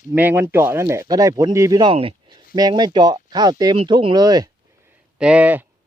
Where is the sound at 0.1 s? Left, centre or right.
Centre.